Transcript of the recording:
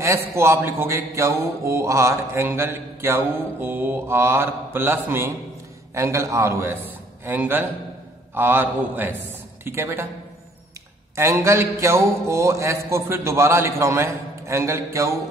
S को आप लिखोगे QOR, angle QOR plus में angle ROS, angle ROS, ठीक है बेटा। एंगल QOS को फिर दोबारा लिख रहा हूं मैं, एंगल